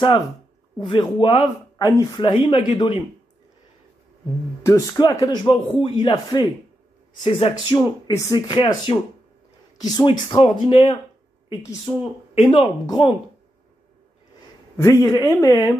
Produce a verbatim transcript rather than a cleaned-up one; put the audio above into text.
Uveruav Aniflahim Agedolim. De ce que Akadosh Baruch Hu, il a fait, ses actions et ses créations, qui sont extraordinaires et qui sont énormes, grandes. Ve'ireh mehem.